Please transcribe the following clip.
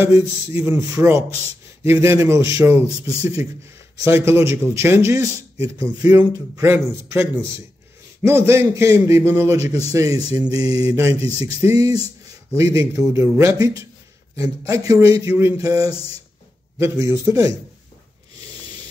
Rabbits, even frogs. If the animal showed specific psychological changes, it confirmed pregnancy. Now then came the immunologic assays in the 1960s, leading to the rapid and accurate urine tests that we use today.